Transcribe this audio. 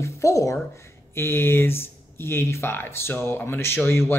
Four is E85. So I'm going to show you what